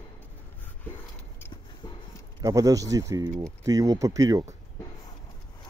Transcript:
А подожди ты его поперек.